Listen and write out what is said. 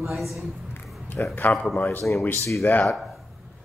Yeah, compromising, and we see that.